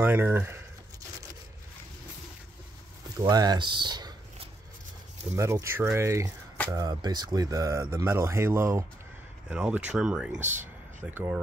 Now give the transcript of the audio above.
Liner, the glass, the metal tray, basically the metal halo, and all the trim rings that go